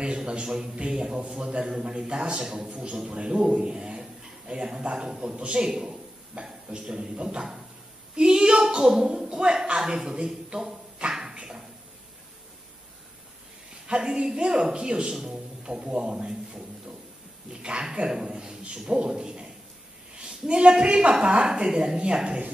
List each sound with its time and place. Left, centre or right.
0.2 s a woman's voice: right
8.2 s a sound: right
13.8 s a woman's voice: right
17.5 s a man's voice: right